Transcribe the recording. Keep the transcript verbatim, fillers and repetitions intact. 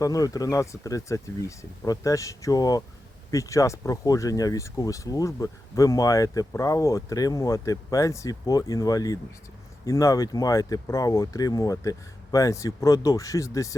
Постанові тринадцять тридцять вісім про те, що під час проходження військової служби ви маєте право отримувати пенсії по інвалідності. І навіть маєте право отримувати пенсію впродовж шістдесяти.